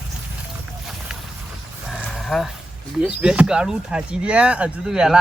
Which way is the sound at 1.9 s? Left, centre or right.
Centre.